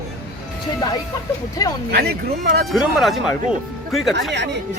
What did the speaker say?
제 나이 값도 못해요, 언니. 아니, 그런 말 하지 그런 말 하지 말고 그러니까 아니.